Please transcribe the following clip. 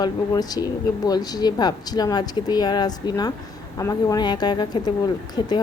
গল্প করছি, ওকে বলছি যে ভাবছিলাম আজকে তুই আর আসবি না, আমাকে মনে হয় একা একা খেতে।